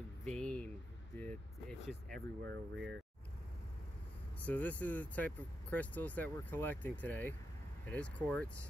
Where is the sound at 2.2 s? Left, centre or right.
Right.